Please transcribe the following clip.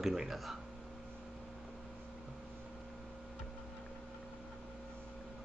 Aquí no hay nada.